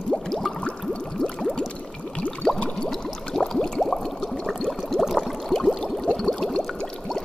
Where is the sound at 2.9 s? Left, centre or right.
Centre.